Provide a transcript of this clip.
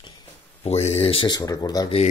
Pues eso, recordad que